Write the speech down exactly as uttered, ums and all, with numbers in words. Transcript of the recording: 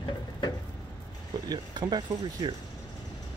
But yeah, come back over here.